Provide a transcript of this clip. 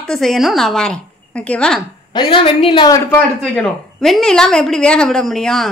செய்யணும். நான் வரேன், ஓகேவா? அதுதான் வெந்நீர் இல்லாத அடுப்பா எடுத்து வைக்கணும். வெந்நீர் இல்லாமல் எப்படி வேக விட முடியும்?